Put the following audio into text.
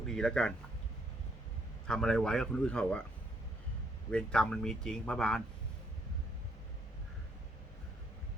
ดีแล้วกัน ทำอะไรไว้กับคนอื่นเขาอะ เวรกรรมมันมีจริงพระบาล